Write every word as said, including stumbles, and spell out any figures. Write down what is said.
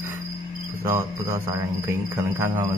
不知道不知道啥原因，可能可能看他们。